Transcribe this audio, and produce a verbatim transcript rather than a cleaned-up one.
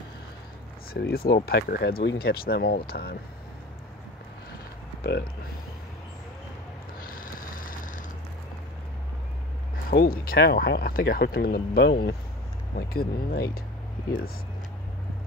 See, these little peckerheads, we can catch them all the time. But holy cow, how, I think I hooked him in the bone. Like, good night. He is.